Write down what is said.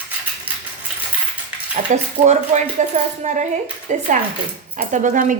आता score point कसं असणार आहे ते सांगते. आता बघा, मी.